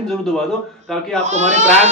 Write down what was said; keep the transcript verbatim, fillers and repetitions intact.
जरूर दबा दो ताकि आपको हमारे प्रैंक।